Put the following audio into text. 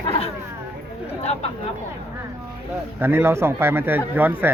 จะเอาปักมาผม ตอนนี้เราส่องไปมันจะย้อนแส